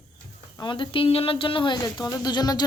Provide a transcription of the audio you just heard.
আমাদের তিনজনের জন্য হয়ে যায়, তোমাদের দুজনের জন্য।